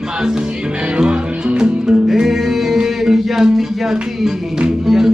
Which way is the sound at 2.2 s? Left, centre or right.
Centre.